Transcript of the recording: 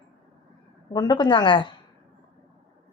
குண்டு குஞ்சாங்க.